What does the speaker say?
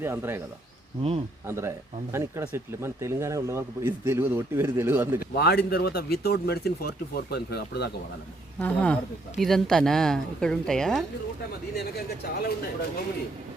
ఇది ఆంధ్రాయే కదా, ఆంధ్రాయే. కానీ ఇక్కడ సెటిల్ మన తెలంగాణ ఉన్న వాళ్ళకి ఇది తెలియదు, ఒట్టి వేరు తెలియదు. అందుకే వాడిన తర్వాత without medicine 4 to 4.5 అప్పుడు దాకా వాడాలి. ఆహా, ఇదంతానా? ఇక్కడ ఉంటాయా? దీని వెనక ఇంకా చాలా ఉన్నాయి.